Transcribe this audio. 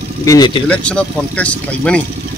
Bini election o contest khlaimani.